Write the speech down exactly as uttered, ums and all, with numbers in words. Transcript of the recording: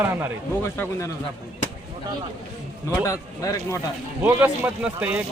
राहणार आहे? बोगस टाकून देणार आपण. नोटा, डायरेक्ट नोटा. बोगस मत नसतं एक.